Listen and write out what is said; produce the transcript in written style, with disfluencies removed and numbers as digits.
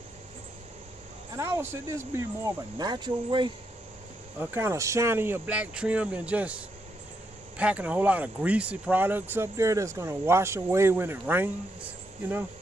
And I would say this be more of a natural way of kind of shining your black trim than just packing a whole lot of greasy products up there that's going to wash away when it rains, you know.